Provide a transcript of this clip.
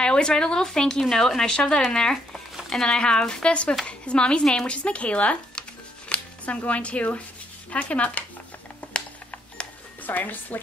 I always write a little thank you note and I shove that in there. And then I have this with his mommy's name, which is Michaela. So I'm going to pack him up. Sorry, I'm just licking.